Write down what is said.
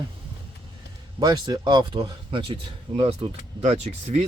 Бачите, авто, значить, у нас тут датчик світла.